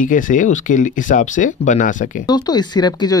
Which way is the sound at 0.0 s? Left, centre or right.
Left.